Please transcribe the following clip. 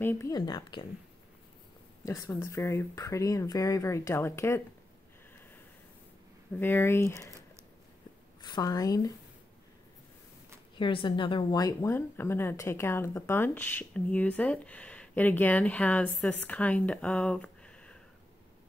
May be a napkin. This one's very pretty and very, very delicate. Very fine. Here's another white one I'm going to take out of the bunch and use it. It again has this kind of